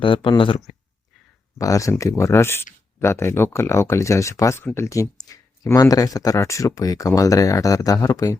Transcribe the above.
8050 रुपये. बाजार समिती वरस जात आहे. लोकल अवकाळी 405 क्विंटलची किमान दर आहे 17,800 रुपये, कमाल दर आहे 8010 रुपये.